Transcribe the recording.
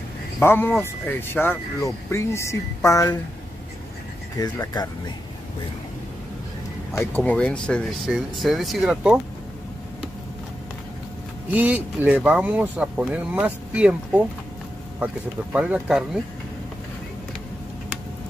Vamos a echar lo principal, que es la carne. Bueno, ahí como ven se deshidrató. Y le vamos a poner más tiempo para que se prepare la carne.